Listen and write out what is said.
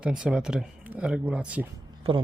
Potencjometry regulacji prądu.